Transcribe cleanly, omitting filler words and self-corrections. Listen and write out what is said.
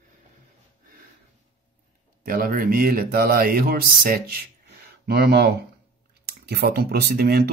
Tela vermelha, tá lá, error 7. Normal, que falta um procedimento.